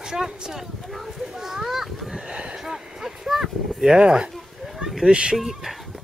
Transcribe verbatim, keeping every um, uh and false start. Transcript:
Tractor. Tractor. Yeah. Look at the sheep.